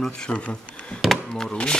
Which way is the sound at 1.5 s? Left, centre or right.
Centre.